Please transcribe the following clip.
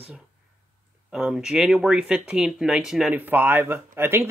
January 15th, 1995. I think